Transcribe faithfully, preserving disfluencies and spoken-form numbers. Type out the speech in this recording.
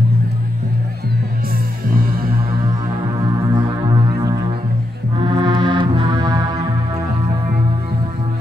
(no speech)